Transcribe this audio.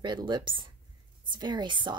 Red lips. It's very soft.